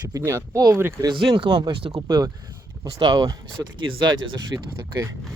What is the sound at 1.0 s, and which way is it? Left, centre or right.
Speech, right.